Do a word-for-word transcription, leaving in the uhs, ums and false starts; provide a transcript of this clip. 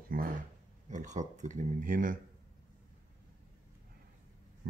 مع الخط اللي من هنا.